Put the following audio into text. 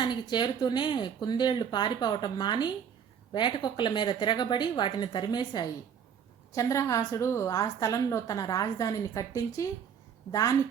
దానికి చేరుతూనే కుందేళ్లు పారిపోవటం మాని వేటకుక్కల మీద తిరగబడి వాటిని తరిమేశాయి. చంద్రహాసుడు ఆ స్థలంలో తన రాజధానిని కట్టించి దాని